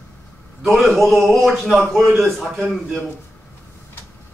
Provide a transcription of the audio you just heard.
どれほど大きな声で叫んでも。